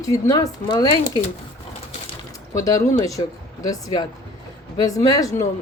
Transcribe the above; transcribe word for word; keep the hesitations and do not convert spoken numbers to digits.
Від нас маленький подаруночок до свят. Безмежно.